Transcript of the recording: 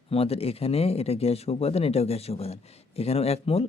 আমাদের এখানে এটা গ্যাসীয় উপাদান, এটাও গ্যাসীয় উপাদান, এখানেও 1 মোল।